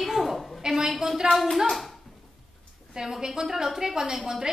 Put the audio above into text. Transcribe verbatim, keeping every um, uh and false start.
Dibujo. Hemos encontrado uno. Tenemos que encontrar los tres. Cuando encontréis